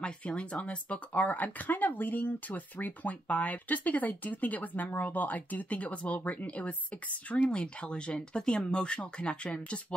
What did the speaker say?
My feelings on this book are I'm kind of leading to a 3.5 just because I do think it was memorable. I do think it was well written. It was extremely intelligent, but the emotional connection just